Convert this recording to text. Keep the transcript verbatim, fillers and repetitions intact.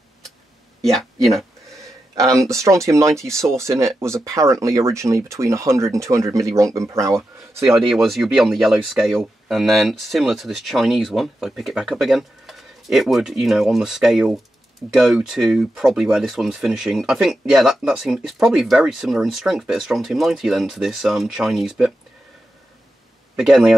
Yeah, you know. Um, the strontium ninety source in it was apparently originally between a hundred and two hundred milliroentgen per hour. So the idea was you'd be on the yellow scale, and then similar to this Chinese one, if I pick it back up again, it would, you know, on the scale go to probably where this one's finishing. I think, yeah, that, that seems, it's probably very similar in strength bit of strontium ninety then to this um, Chinese bit. Again, they